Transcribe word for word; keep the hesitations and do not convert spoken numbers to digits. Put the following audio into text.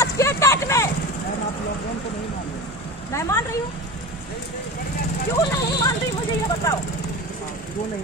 आज के डेट में मैम आप लॉकडाउन को नहीं मान रहे। मैं मान रही हूँ, क्यों नहीं मान रही मुझे ये बताओ। क्यों नहीं?